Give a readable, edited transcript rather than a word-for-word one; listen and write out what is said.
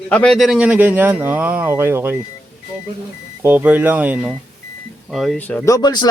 Ah, pwede rin yan na ganyan. Ah, okay. Cover lang. Cover lang eh, no? Ayos ah. Double.